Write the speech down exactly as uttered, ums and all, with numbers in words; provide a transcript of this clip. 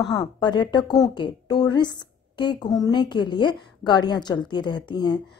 वहाँ पर्यटकों के, टूरिस्ट के घूमने के लिए गाड़ियाँ चलती रहती हैं।